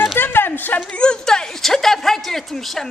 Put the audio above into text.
Deməmişəm, 102 dəfə getmişəm.